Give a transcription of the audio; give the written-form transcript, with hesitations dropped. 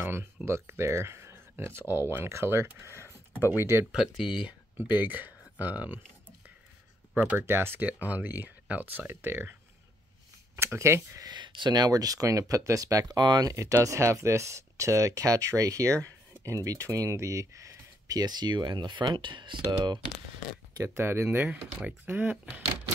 Look there, and it's all one color. But we did put the big rubber gasket on the outside there. Okay, so now we're just going to put this back on. It does have this to catch right here in between the PSU and the front. So get that in there like that.